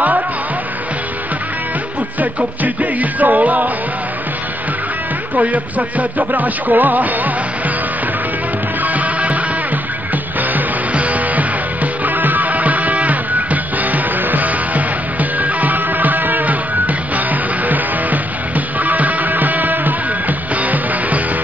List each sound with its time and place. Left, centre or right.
2.1 s music: right
5.3 s music: right
8.8 s music: right
10.5 s music: right